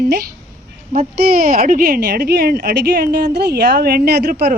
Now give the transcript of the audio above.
ಎಣ್ಣೆ ಮತ್ತು ಅಡುಗೆ ಎಣ್ಣೆ. ಅಡುಗೆ ಎಣ್ಣೆ ಅಂದರೆ ಯಾವ ಎಣ್ಣೆ ಆದರೂ.